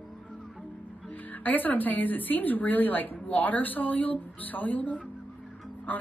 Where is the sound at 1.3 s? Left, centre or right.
Left.